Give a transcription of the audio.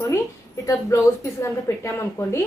ఇట్లా blouse piece కనుక పెట్టామనుకోండి.